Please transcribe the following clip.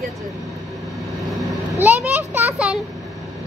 लय बेस्ट असन.